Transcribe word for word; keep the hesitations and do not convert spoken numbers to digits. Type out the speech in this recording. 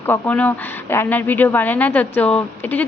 কখনো রান্নার ভিডিও বানাই না তো, তো একটু যদি।